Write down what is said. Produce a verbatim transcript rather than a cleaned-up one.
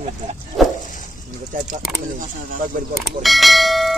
মধ্যে, মানে চার পাঁচ মানে কয়েকবার পর পরে।